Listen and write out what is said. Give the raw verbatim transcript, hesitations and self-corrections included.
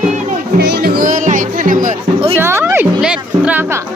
नोङो लायनो थानायमोन। जै लेथ्राखा।